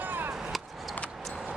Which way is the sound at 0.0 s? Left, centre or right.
Right.